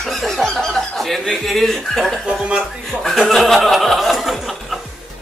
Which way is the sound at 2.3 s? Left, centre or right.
Centre.